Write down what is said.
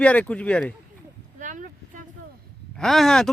কুচবিহারে, কুচবিহারে। হ্যাঁ হ্যাঁ।